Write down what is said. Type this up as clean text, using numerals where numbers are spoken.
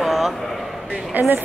And the